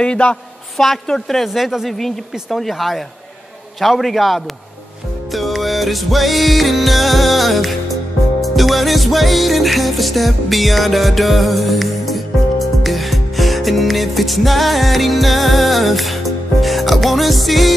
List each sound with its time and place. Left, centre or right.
0.0 s a woman's voice: left
0.7 s a woman's voice: centre
1.4 s a woman's voice: centre
2.0 s a woman's voice: centre
5.3 s music: centre